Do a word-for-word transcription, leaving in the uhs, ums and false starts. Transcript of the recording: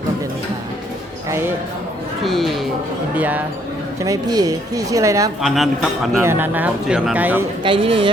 ก็เป็นอ่าไกด์ที่อินเดียใช่ไหมพี่พี่ชื่ออะไรนะครับ อานันต์ครับอานันต์ พี่อนันต์นะครับ ผมชื่อ เป็นไกด์ อานันต์ครับ ไกด์ที่นี่.